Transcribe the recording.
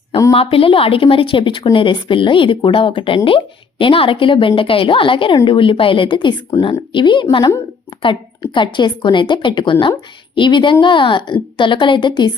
మా పిల్లలు అడిగి మరీ చేపించుకునే రెసిపీల్లో ఇది కూడా ఒకటండి. నేను అరకిలో బెండకాయలు అలాగే 2 ఉల్లిపాయలు అయితే తీసుకున్నాను. ఇవి మనం కట్ చేసుకుని అయితే పెట్టుకుందాం. ఈ విధంగా తొలకలైతే.